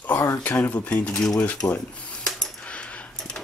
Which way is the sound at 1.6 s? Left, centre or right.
Left.